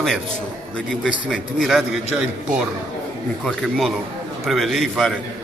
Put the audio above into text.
Attraverso degli investimenti mirati che già il POR in qualche modo prevede di fare.